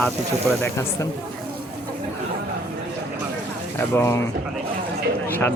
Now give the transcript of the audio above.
হাত উঁচু করে দেখাচ্ছেন এবং সাদা।